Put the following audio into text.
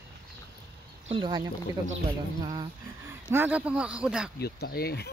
Punduhan niya kung di ka gambalon nga gapangwa ka kudak. Yuta eh.